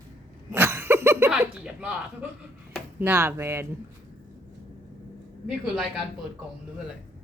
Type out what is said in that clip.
น่าเกลียดมาก หน้าแบน นี่คือรายการเปิดกล่องหรืออะไร